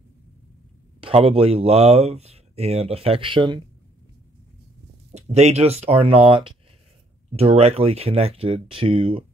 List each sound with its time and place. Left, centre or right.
1.0 s speech: right
5.1 s speech: right